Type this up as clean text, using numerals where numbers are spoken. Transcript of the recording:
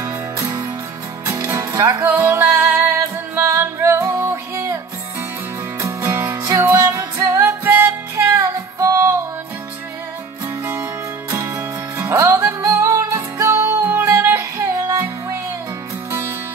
Charcoal eyes and Monroe hips. She went and took that California trip. Oh, the moon was gold and her hair like wind.